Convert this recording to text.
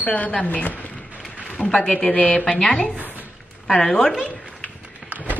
Comprado también un paquete de pañales para el Gordi.